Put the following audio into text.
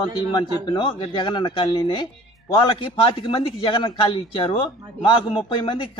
తీయమని చెప్పిన జగనన్న కాలనీని వాళ్ళకి 25 మందికి జగనన్న కాలనీ ఇచ్చారు. మాకు 30 మందికి.